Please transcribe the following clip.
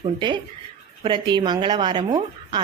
ఉంటే ప్రతి మంగళవారము ఆ